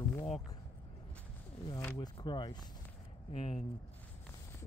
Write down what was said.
Walk with Christ. And